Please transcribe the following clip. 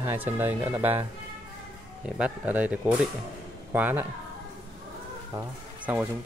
Hai chân đây nữa là 3. Thì bắt ở đây để cố định, khóa lại. Đó, xong rồi chúng.